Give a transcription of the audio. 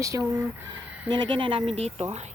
Yung nilagay na namin dito.